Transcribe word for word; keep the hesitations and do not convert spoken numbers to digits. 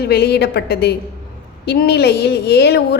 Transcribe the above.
வெளியிடப்பட்டது. இந்நிலையில் ஏழு.